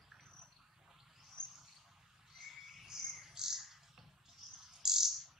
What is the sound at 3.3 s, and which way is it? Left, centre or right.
Bird, centre.